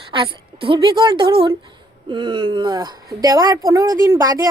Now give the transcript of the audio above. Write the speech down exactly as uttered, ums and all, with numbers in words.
আর ধুর্ভি gold ধরুন দেওয়ার পনেরো দিন বাদে।